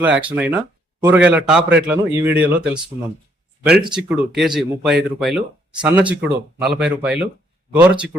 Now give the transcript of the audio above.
Action అయిన కూరగాయల top రేట్లను ఈ వీడియోలో తెలుసుకుందాం. బెల్ట్ చిక్కుడు కేజీ 35 రూపాయలు, సన్న చిక్కుడు 40 రూపాయలు, గోర చిక్కుడు.